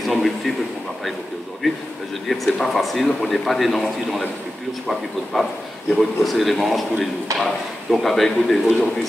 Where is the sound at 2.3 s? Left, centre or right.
Centre.